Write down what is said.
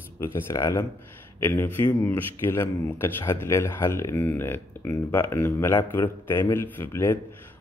بكأس العالم، إن في مشكلة ما كانش حد لاقي لها حل، إن الملاعب كبيرة بتتعمل في بلاد.